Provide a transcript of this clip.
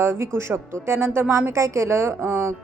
विकू शकतो. त्यानंतर मग आम्ही काय केलं.